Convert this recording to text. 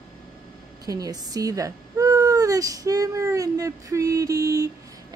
Can you see the, ooh, the shimmer and the pretty?